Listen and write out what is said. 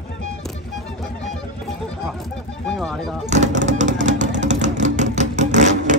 あ、ここにはあれが。